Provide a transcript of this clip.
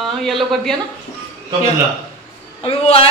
हाँ, येलो कर दिया ना। कब बदला? अभी वो आया।